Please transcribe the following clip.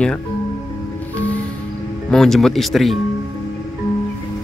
Ya. Mau jemput istri.